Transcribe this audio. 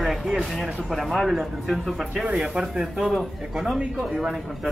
Aquí el señor es súper amable, la atención súper chévere y aparte de todo económico, y van a encontrar.